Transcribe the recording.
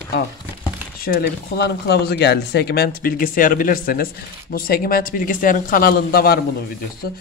Al. Şöyle bir kullanım kılavuzu geldi. Segment bilgisayarı bilirsiniz. Bu segment bilgisayarın kanalında var bunun videosu.